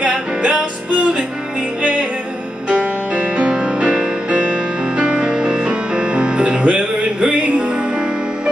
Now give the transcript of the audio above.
Got gospel in the air. And Reverend Green.